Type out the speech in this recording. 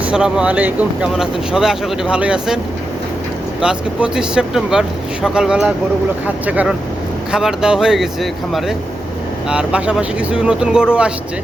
আসসালামু আলাইকুম, কেমন আছেন সবাই? আশা করি ভালোই আছেন। তো আজকে 25 সেপ্টেম্বর সকালবেলা গরুগুলো খাচ্ছে, কারণ খাবার দেওয়া হয়ে গেছে খামারে। আর পাশাপাশি কিছু নতুন গরু আসছে।